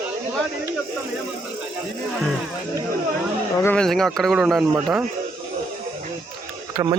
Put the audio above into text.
Okay friends, ఇంకా అక్కడ కూడా ఉన్నాయన్నమాట. అక్కడ.